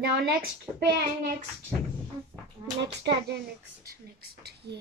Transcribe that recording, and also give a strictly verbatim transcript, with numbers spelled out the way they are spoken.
Now next पे आए, next next आ जाए, नेक्स्ट नेक्स्ट ये।